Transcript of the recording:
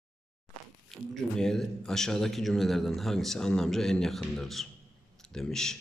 Bu cümleye aşağıdaki cümlelerden hangisi anlamca en yakındır demiş.